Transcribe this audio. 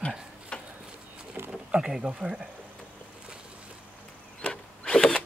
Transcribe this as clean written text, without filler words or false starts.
Okay, go for it.